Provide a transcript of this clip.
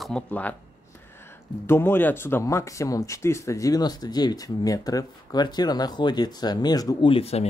Mahmutlar. До моря отсюда максимум 499 метров. Квартира находится между улицами.